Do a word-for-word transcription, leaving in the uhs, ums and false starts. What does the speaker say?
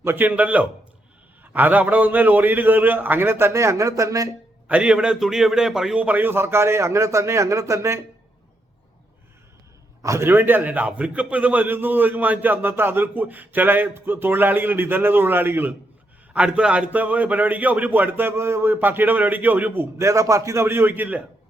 ഇതൊക്കെ ഉണ്ടല്ലോ. അത് അവിടെ വന്ന് ലോറിയിൽ കയറുക, അങ്ങനെ തന്നെ അങ്ങനെ തന്നെ, അരി എവിടെ, തുണി എവിടെ, പറയൂ പറയൂ സർക്കാരെ, അങ്ങനെ തന്നെ അങ്ങനെ തന്നെ. അതിനുവേണ്ടി അല്ല അവർക്കിപ്പോൾ ഇത് വരുന്നു വാങ്ങിച്ച അന്നത്തെ അതിൽ ചില തൊഴിലാളികളുണ്ട്, ഇതന്നെ തൊഴിലാളികൾ. അടുത്ത അടുത്ത പരിപാടിക്കോ അവർ പോകും, അടുത്ത പാർട്ടിയുടെ പരിപാടിക്കോ അവർ പോകും. ഇതേതാ പാർട്ടി എന്ന് അവർ ചോദിക്കില്ല.